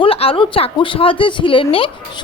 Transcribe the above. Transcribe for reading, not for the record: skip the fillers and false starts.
আলু চাকুর সাহায্যে ছিলে নিয়ে।